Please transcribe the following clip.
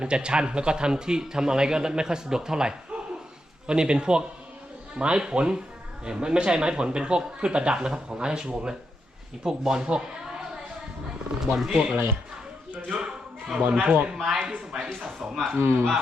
มันจะชันแล้วก็ทำที่ทำอะไรก็ไม่ค่อยสะดวกเท่าไหร่ ก็นี่เป็นพวก ไม้ผลไม่ใช่ไม้ผลเป็นพวกพืชประดับนะครับ ของอาราชวงศ์เลย มีพวกบอลพวก บอลพวกอะไรอะ บอลพวก เป็นไม้ที่สมัยที่สะสมอ่ะ อืม ว่า